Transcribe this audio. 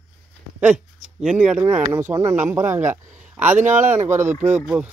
ஏய் என்ன கேட்டீங்கன்னா நம்ம சொன்ன நம்புகிறாங்க. அதனால எனக்கு ஒரு.